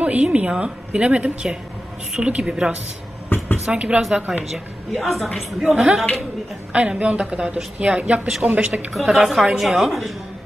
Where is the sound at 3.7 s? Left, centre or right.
Right.